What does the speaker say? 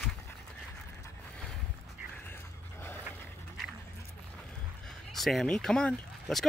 Sammy, come on. Let's go.